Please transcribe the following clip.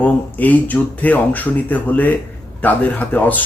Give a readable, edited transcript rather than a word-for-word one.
এবং এই যুদ্ধে অংশ নিতে হলে তাদের হাতে অস্ত্র।